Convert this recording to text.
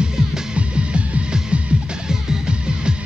(no speech)